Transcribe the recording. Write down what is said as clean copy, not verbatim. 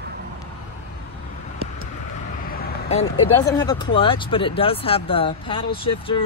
And it doesn't have a clutch, but it does have the paddle shifter.